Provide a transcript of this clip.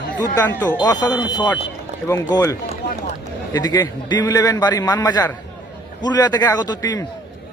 দুর্দান্ত অসাধারণ শট এবং গোল। এদিকে ড্রিম ইলেভেন বাড়ি মানবাজার, পুরুলিয়া থেকে আগত টিম।